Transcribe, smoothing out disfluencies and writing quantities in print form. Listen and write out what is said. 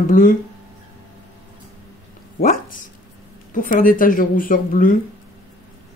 Bleu. What? Pour faire des taches de rousseur bleue.